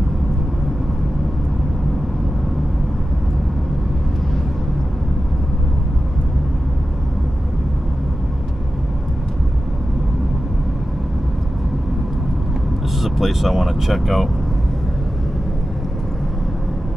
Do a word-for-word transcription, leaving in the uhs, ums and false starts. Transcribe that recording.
This is a place I want to check out.